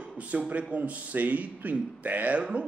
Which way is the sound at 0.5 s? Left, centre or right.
Right.